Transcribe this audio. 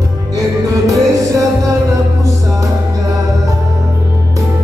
Indonesia tanah pusaka.